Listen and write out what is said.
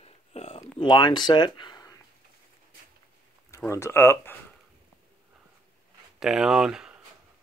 Line set runs up, down,